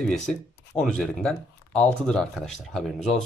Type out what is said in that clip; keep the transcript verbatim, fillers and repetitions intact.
Seviyesi on üzerinden altıdır arkadaşlar. Haberiniz olsun.